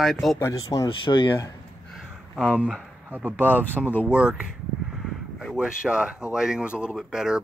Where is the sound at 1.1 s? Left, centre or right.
Left.